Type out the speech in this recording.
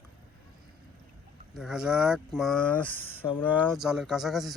দেখা যাক মাছ, আমরা জালের কাছাকাছি।